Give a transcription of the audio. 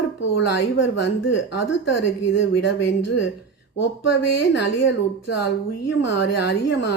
போல் ஐவர் வந்து அது தருகிது விடவென்று ஒப்பவே நலியலுற்றால் உய்யுமாறு அரிய.